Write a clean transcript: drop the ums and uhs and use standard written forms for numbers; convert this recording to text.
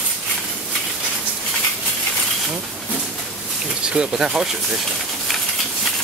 这车不太好使，这车。